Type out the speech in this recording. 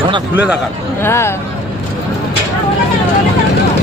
খুলে দেখার। হ্যাঁ।